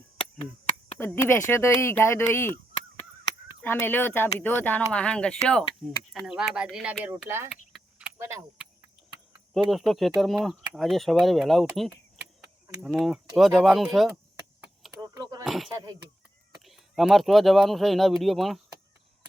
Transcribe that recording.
બધી ભેંસો દોઈ, ગાય દોઈ, ચા મેલ્યો, ચા પીધો, ચાનો વાહન ઘસ્યો અને હવે આ બાજરીના બે રોટલા બનાવું. તો દોસ્તો, ખેતરમાં આજે સવારે વહેલા ઉઠી અને તો જવાનું છે. રોટલો કરવાની ઈચ્છા થઈ ગઈ. અમારે તો જવાનું છે, એના વિડીયો પણ.